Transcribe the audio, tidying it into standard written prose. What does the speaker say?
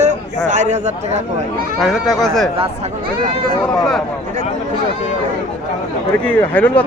4000 টাকা কয়। 4000 টাকা আছে। এটা কি হাইলন?